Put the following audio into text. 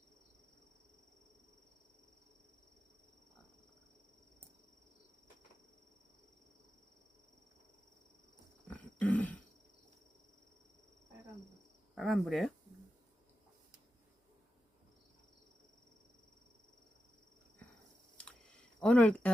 빨간불. 빨간불이에요? 오늘.